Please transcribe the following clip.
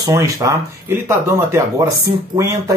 Tá? Ele está dando até agora 50.